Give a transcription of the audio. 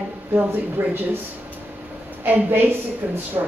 Building bridges and basic construction.